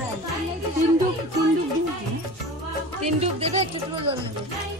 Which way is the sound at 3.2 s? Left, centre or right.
Centre.